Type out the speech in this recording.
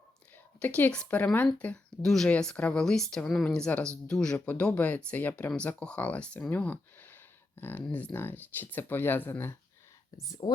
Такі експерименти, дуже яскраве листя, воно мені зараз дуже подобається, я прям закохалася в нього. Не знаю, чи це пов'язане з